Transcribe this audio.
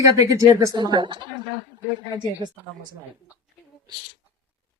గారి దగ్గర చేర్పిస్తున్నాం, చేపిస్తున్నాం ముసలి.